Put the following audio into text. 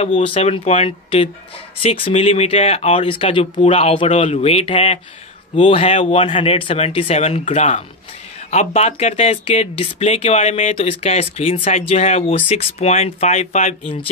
वो 7.6 मिलीमीटर है और इसका जो पूरा ओवरऑल वेट है वो है 177 ग्राम। अब बात करते हैं इसके डिस्प्ले के बारे में, तो इसका स्क्रीन साइज जो है वो 6.55 इंच।